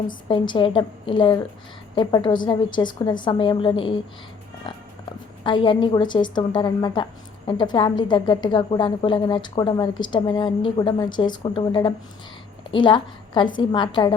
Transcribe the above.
Spend చేయడం, ఇలా రేపటి రోజున వీరు చేసుకున్న సమయంలోని అవన్నీ కూడా చేస్తూ ఉంటారనమాట. అంటే ఫ్యామిలీ తగ్గట్టుగా కూడా అనుకూలంగా నడుచుకోవడం, వారికి ఇష్టమైనవన్నీ కూడా మనం చేసుకుంటూ ఉండడం, ఇలా కలిసి మాట్లాడడం.